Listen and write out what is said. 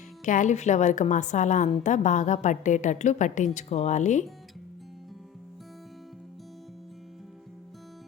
క్యాలీఫ్లవర్కి మసాలా అంతా బాగా పట్టేటట్లు పట్టించుకోవాలి.